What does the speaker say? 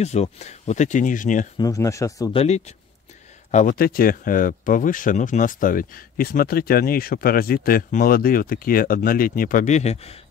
Вот эти нижние нужно сейчас удалить, а вот эти повыше нужно оставить. И смотрите, они еще паразиты, молодые вот такие однолетние побеги.